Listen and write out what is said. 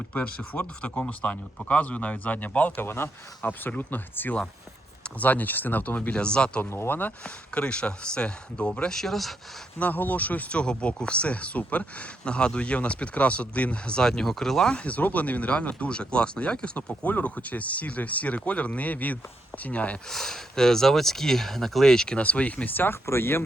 Перший Форд в такому стані. От показую, навіть задня балка, вона абсолютно ціла. Задня частина автомобіля затонована, криша все добре, ще раз наголошую, з цього боку все супер. Нагадую, є у нас підкрас один заднього крила, і зроблений він реально дуже класно, якісно по кольору, хоча сірий колір не відтіняє. Заводські наклеєчки на своїх місцях, проєм.